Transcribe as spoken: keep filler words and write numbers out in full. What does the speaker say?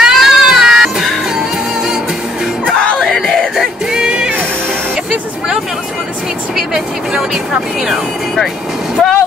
Rolling in the deep. If this is real middle school, this needs to be a venti vanilla bean frappuccino. Right.